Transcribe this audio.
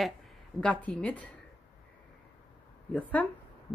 Gatimit. Ju them.